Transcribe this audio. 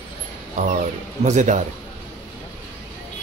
और मज़ेदार।